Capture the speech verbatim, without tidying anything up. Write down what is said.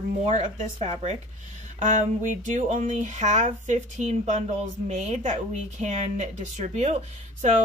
More of this fabric. Um, we do only have fifteen bundles made that we can distribute. So.